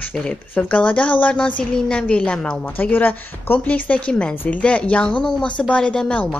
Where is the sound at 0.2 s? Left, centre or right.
Centre.